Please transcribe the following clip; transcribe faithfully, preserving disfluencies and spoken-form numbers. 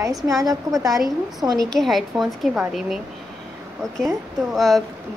Guys, मैं आज आपको बता रही हूँ सोनी के हेडफोन्स के बारे में। ओके, तो।